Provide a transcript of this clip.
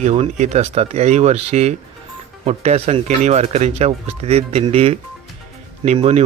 घेऊन येत असतात. याही वर्षी मोठ्या संख्येने वारकऱ्यांच्या उपस्थितीत दिंडी निंबोणी.